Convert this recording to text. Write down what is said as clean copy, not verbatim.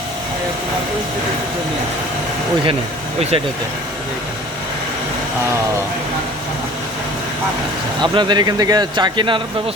তোমার ওই জমি আছে। ওইখানে, ওই সাইডেতে। আচ্ছা, আপনাদের এখান থেকে চা কেনার ব্যবস্থা?